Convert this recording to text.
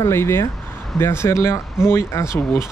La idea de hacerla muy a su gusto.